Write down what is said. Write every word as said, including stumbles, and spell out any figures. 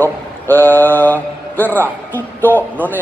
Eh, verrà tutto, non è.